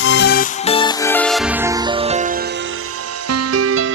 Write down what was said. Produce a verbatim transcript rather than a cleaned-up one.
(no speech)